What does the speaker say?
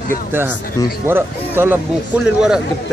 جبتها، ورق طلب وكل الورق جبتها.